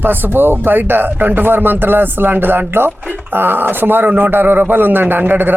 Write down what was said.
పసుపు బయట 24 మంత్రాస్ లాంటి దాంట్లో సుమారు 160 రూపాయలు ఉందండి 100 గ్రామ్స్.